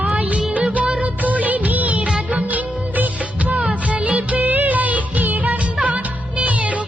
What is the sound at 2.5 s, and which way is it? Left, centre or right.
Music of bollywood, right.